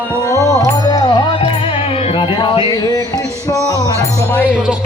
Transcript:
Hare Hare. Radhe Radhe. Hare Krishna. আপনারা সবাই।